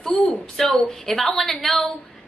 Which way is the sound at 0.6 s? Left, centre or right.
Centre.